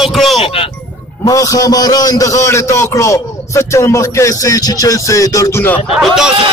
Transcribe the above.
کړو، ما ښاماران د غاړې تاو کړو، څه چرمښکۍ سې چې چل سې دردونه. تاسو.